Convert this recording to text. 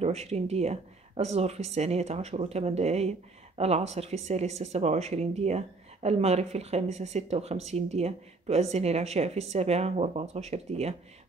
20 دقيقة، الظهر في 12:08، العصر في 3:27، المغرب في 5:56، تؤذن العشاء في 7:14.